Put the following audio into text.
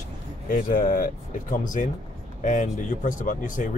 It comes in, and you press the button. You say.